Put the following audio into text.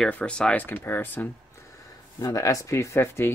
Here for size comparison. Now the SP50